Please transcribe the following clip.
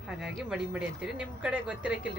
ಹಾಗಾಗಿ ಮಡಿ ಮಡಿ ಅಂತೀರಿ. ನಿಮ್ಮ ಕಡೆ ಗೊತ್ತಿರಕ್ಕಿಲ್ರಿ.